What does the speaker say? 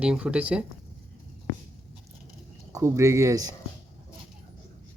ডিম ফুটেছে, খুব রেগে আছে।